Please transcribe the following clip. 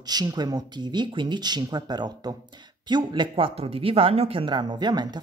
5 motivi, quindi 5 per 8, più le 4 di Vivagno che andranno ovviamente a